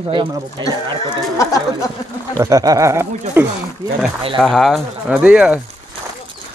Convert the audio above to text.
Ajá, buenos días.